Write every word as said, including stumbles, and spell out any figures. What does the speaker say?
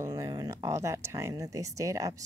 Balloon all that time that they stayed up.